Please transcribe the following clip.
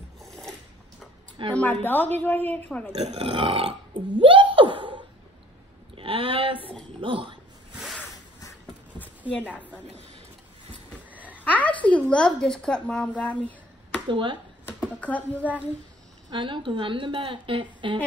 And my dog is right here trying to get Woo! Yes, Lord. You're not funny. I actually love this cup Mom got me. The what? The cup you got me. I know, because I'm the best.